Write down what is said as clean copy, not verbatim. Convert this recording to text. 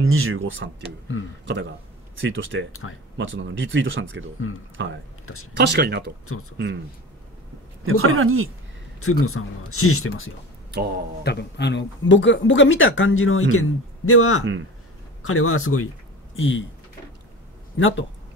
25さんっていう方がツイートして、まあちょっとリツイートしたんですけど、はい。確かに。確かになと。そうそう。うん。で、彼らに、鶴野さんは支持してますよ。多分。僕が見た感じの意見では、彼はすごいいいなと。